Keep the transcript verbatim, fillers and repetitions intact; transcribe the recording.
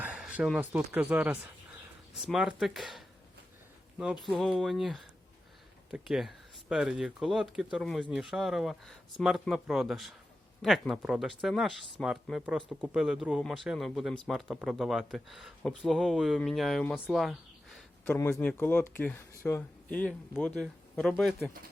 Ще у нас тут зараз смартик на обслуговуванні. Таке спереді колодки тормозні, шарова, смарт на продаж. Як на продаж? Це наш смарт. Ми просто купили другу машину і будемо смарта продавати. Обслуговую, міняю масла, тормозні колодки, все, і буде робити.